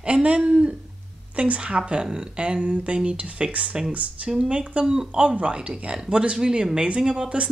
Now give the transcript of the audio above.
And then things happen and they need to fix things to make them all right again. What is really amazing about this